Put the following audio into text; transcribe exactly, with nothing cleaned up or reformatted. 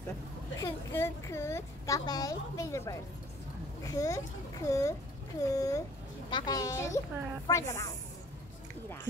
그, 그, 그, 카페 Fizzy 그, 그, 그, 카페 Frizzy.